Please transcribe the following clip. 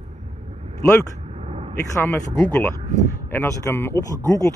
Leuk! Ik ga hem even googlen. En als ik hem opgegoogeld